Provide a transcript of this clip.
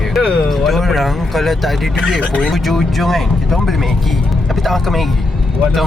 Kita orang kalau tak ada duit pun, ujung-ujung kan, kita orang beli Maggi. Tapi tak makan Maggi. Kita orang.